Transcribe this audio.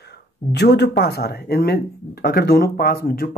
जो जो पास आ रहा है इनमें, अगर दोनों पास में जो।